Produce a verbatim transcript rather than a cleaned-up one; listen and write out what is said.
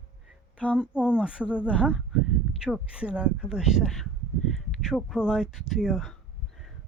Tam olmasa da daha çok güzel arkadaşlar. Çok kolay tutuyor.